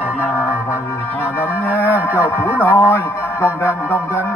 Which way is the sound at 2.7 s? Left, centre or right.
Left.